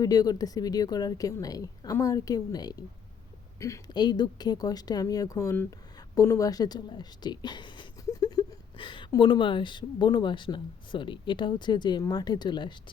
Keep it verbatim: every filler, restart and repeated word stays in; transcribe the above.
Video করতেছি, video করার কেউ নাই, আমার কেউ নাই। এই দুঃখে কষ্টে আমি এখন বনবাসে চলে আসছি। বনবাস, বনবাস না, সরি, এটা হচ্ছে যে মাঠে চলে আসছি।